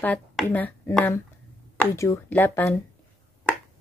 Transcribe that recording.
4, 5, 6, 7, 8.